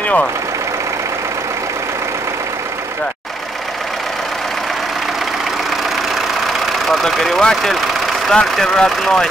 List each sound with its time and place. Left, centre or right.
0.0 s vehicle: left
6.9 s speech: centre